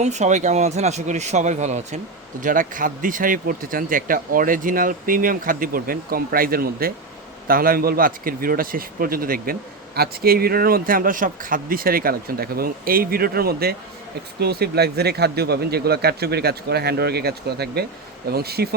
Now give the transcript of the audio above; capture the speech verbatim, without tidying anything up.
সবাই কেমন আছেন? আশা করি সবাই ভালো আছেন। তো যারা খাদ্য শাড়ি পরতে চান, যে একটা অরিজিনাল প্রিমিয়াম খাদ্য পরবেন কম প্রাইসের মধ্যে, তাহলে আমি বলবো আজকের ভিডিওটা শেষ পর্যন্ত দেখবেন। আজকে এই ভিডিওটার মধ্যে আমরা সব খাদ্য শাড়ি কালেকশন দেখাবো এবং এই ভিডিওটার মধ্যে এক্সক্লুসিভ লাক্সারি খাদ্যও পাবেন, যেগুলো কারচুপির কাজ করা, হ্যান্ডওয়ার্কের কাজ করা থাকবে এবং শিফন।